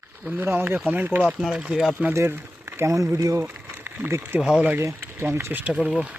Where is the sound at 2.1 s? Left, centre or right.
Right.